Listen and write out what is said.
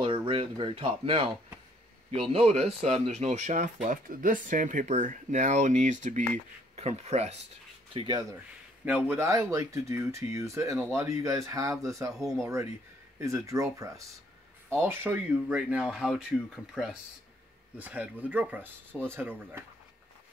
Right at the very top. Now, you'll notice there's no shaft left. This sandpaper now needs to be compressed together. Now, what I like to do to use it, and a lot of you guys have this at home already, is a drill press. I'll show you right now how to compress this head with a drill press. So let's head over there.